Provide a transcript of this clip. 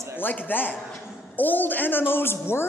Like that. Old MMOs were.